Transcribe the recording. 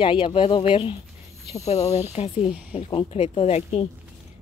Ya puedo ver casi el concreto de aquí.